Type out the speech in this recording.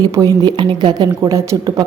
వెళ్ళిపోయింది అని గగన్ కూడా చుట్టుపక్కల.